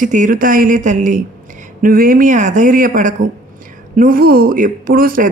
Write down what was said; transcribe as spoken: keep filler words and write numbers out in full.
తీరుతాయిలే తల్లి, నువ్వేమీ అధైర్యపడకు. నువ్వు ఎప్పుడూ శ్రద్ధ.